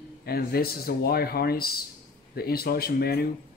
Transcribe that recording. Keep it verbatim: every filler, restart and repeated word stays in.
And this is the wire harness, the installation manual.